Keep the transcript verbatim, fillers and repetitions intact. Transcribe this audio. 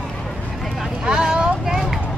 Ờ, ok.